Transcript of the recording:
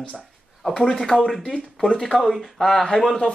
ምምፃእ፣ ኣብ ፖለቲካዊ ርድኢት፣ ፖለቲካዊ፣ ሃይማኖታዊ።